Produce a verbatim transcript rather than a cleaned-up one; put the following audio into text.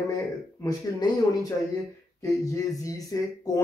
में मुश्किल नहीं होनी चाहिए कि ये जी से कौन।